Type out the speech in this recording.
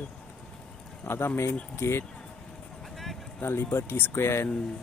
அதான் main gate, தான் liberty square.